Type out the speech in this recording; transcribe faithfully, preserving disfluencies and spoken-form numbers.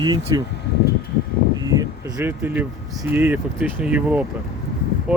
Українців і жителів всієї фактично Європи.